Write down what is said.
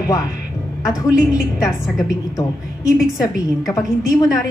At huling ligtas sa gabing ito. Ibig sabihin, kapag hindi mo na